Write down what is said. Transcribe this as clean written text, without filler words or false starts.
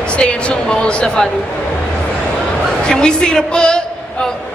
Stay in tune with all the stuff I do. Can we see the book? Oh.